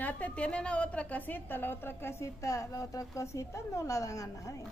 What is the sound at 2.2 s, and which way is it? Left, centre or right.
A woman's voice, left.